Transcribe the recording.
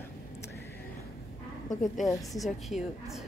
Look at this. These are cute.